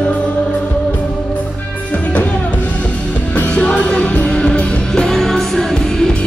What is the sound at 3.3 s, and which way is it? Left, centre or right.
Music, left.